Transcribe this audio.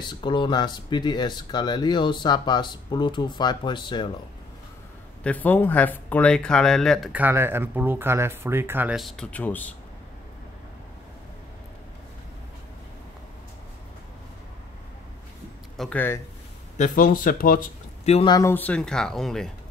GLONASS, BDS, Galileo, Sabas, Bluetooth 5.0. The phone have gray color, red color, and blue color, three colors to choose. Okay, the phone supports dual nano SIM card only.